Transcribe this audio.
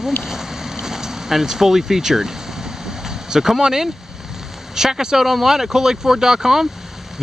And it's fully featured. So come on in, check us out online at coldlakeford.com.